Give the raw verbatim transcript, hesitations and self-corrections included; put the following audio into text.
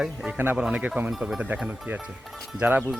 এখানে আবার অনেকে কমেন্ট করবে এটা দেখানোর কি আছে, যারা বুঝ।